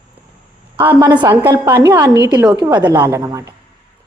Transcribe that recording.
మన సంకల్పాన్ని ఆ నీటిలోకి వదలాలన్నమాట.